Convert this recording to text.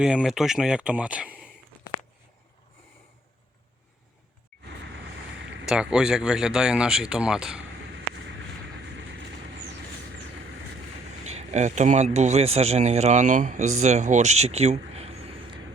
Ми точно як томат. Так, ось як виглядає наш томат. Томат був висаджений рано з горщиків.